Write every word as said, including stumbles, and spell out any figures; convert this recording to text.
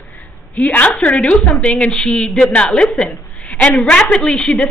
He asked her to do something and she did not listen. And rapidly she